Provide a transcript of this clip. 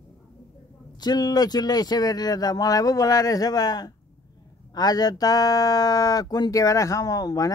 चिल्लो चिल्लो स्ट्रबेरीले त मलाई पो बोलाएर रहेछ बा। आज त कुन टेबारा खाउँ भन।